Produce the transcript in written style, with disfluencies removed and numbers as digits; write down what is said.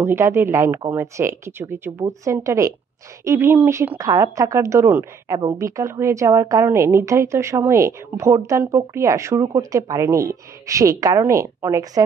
মহিলাদের লাইন কমেছে। কিছু কিছু বুথ সেন্টারে ইভিএম মেশিন খারাপ থাকার দরুন এবং বিকাল হয়ে যাওয়ার কারণে নির্ধারিত সময়ে ভোটদান প্রক্রিয়া শুরু করতে পারেনি। সেই কারণে অনেক।